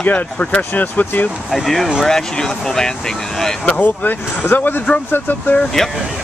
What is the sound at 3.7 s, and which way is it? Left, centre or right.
Speech, left.